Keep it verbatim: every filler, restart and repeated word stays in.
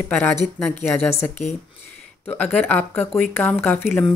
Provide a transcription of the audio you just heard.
पराजित ना किया जा सके। तो अगर आपका कोई काम काफ़ी लंबे।